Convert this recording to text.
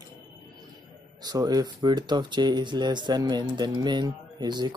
So if width of j is less than min, then min is equal.